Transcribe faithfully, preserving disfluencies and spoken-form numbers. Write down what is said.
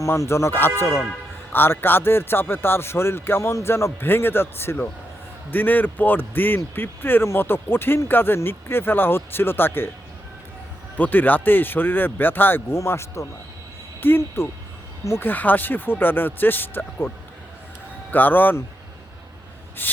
অপমানজনক আচরণ আর কাজের চাপে তার শরীর কেমন যেন ভেঙে যাচ্ছিল। দিনের পর দিন পিঁপড়ের মতো কঠিন কাজে নিকড়ে ফেলা হচ্ছিল তাকে। প্রতি রাতেই শরীরের ব্যথায় ঘুম আসতো না, কিন্তু মুখে হাসি ফোটানোর চেষ্টা করত, কারণ।